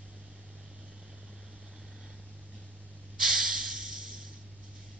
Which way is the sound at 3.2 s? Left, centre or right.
Centre.